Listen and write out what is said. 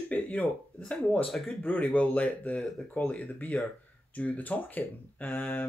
You know, the thing was, a good brewery will let the quality of the beer do the talking.